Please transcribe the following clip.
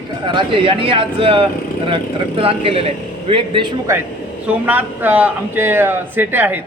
राजे यांनी आज रक्तदान केलेलं आहे. विवेक देशमुख आहेत, सोमनाथ आमचे सेटे आहेत.